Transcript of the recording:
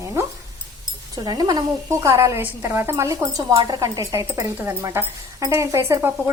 నేను చూడండి, మనం ఉప్పు కారాలు వేసిన తర్వాత మళ్ళీ కొంచెం వాటర్ కంటెంట్ అయితే పెరుగుతుంది అనమాట. అంటే నేను పెసరపప్పు కూడా.